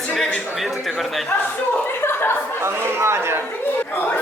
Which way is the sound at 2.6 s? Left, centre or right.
Right.